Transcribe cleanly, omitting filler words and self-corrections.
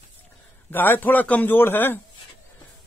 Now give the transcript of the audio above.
गाय थोड़ा कमजोर है।